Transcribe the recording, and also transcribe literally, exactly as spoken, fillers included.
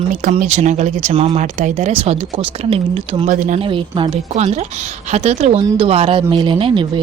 ಕಮ್ಮಿ ಕಮ್ಮಿ ಜನಗಳಿಗೆ ಜಮಾ ಮಾಡ್ತಾ ಇದ್ದಾರೆ. ಸೊ ಅದಕ್ಕೋಸ್ಕರ ನೀವು ಇನ್ನೂ ತುಂಬ ದಿನನೇ ವೆಯ್ಟ್ ಮಾಡಬೇಕು. ಅಂದರೆ ಹತ್ತತ್ರ ಒಂದು ವಾರ ಮೇಲೇ ನೀವು.